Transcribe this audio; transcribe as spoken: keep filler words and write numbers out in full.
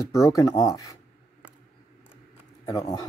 Broken off. I don't know how.